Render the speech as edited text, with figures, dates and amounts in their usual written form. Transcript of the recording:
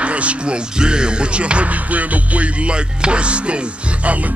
Escrow, damn, but your honey ran away like presto. I